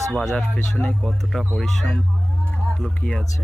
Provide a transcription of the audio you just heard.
বাজার পেছনে কতটা পরিশ্রম লুকিয়ে আছে।